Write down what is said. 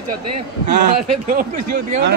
चाहते हैं। हाँ। दो कुछ।